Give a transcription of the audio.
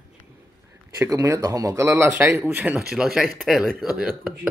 Ntshe koj mus nyob tom hoo mas koj laj laj saib ub saib no tsis laj saib thej lawm.